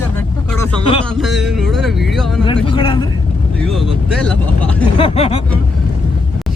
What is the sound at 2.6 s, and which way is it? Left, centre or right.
Speech, centre.